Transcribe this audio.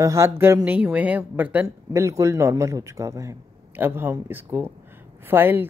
हाथ गर्म नहीं हुए हैं, बर्तन बिल्कुल नॉर्मल हो चुका हुआ है। अब हम इसको फाइल।